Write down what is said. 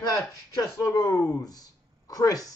Patch chest logos, Chris.